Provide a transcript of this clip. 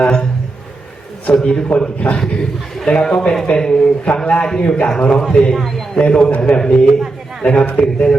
สวัสดีทุกคนอีกครั้ง นะครับก็เป็นครั้งแรกที่มีโอกาสมาร้องเพลงในโรงหนังแบบนี้นะครับตื่นเต้น.